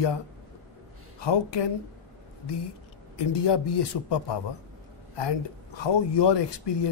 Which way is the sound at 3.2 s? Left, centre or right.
Left.